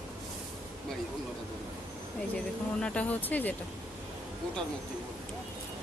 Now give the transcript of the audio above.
এই যে দেখুন ওড়নাটা হচ্ছে যেটা ওটার মধ্যে।